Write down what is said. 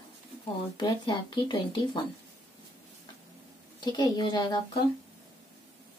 और ब्रेड्थ है आपकी 21। ठीक है, ये हो जाएगा आपका।